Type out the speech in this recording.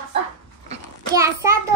Que assado.